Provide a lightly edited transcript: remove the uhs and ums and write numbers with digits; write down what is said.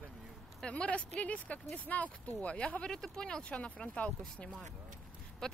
Мы расплелись, как не знаю кто. Я говорю, ты понял, что на фронталку снимаю? Да.